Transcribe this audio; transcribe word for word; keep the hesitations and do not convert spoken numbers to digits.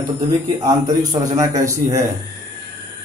पृथ्वी की आंतरिक संरचना कैसी है?